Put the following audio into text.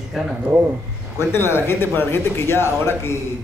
Mexicana, ¿no? Todo. Cuéntenle a la gente, para la gente que ya ahora que